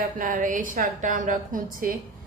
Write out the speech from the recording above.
আপনার এই শাকটা আমরা খুঁজছি।